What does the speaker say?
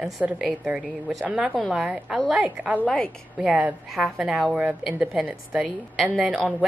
instead of 8:30, which I'm not gonna lie, I like. We have half an hour of independent study. And then on